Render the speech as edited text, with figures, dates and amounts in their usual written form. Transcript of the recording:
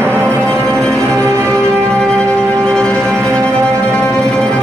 (no speech)